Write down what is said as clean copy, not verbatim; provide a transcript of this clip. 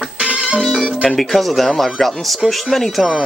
And because of them, I've gotten squished many times.